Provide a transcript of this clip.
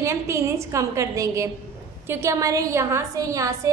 हम 3 इंच कम कर देंगे, क्योंकि हमारे यहाँ से